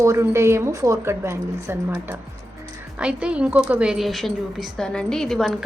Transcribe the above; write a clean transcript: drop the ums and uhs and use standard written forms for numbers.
4 ఉండే ఏమో 4 cut bangles అనమాట. అయితే ఇంకొక వేరియేషన్ చూపిస్తానండి. ఇది 1.